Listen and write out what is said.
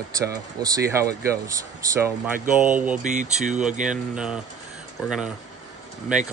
But we'll see how it goes. So my goal will be to, again, we're going to make